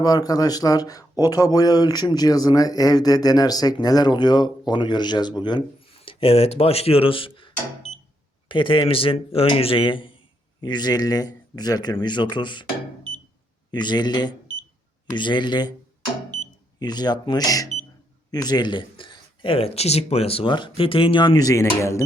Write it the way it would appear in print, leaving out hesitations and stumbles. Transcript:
Arkadaşlar, otoboya ölçüm cihazını evde denersek neler oluyor onu göreceğiz bugün. Evet, başlıyoruz. Peteğimizin ön yüzeyi 150, düzeltiyorum 130, 150, 150, 160, 150. Evet, çizik boyası var. Peteğin yan yüzeyine geldim.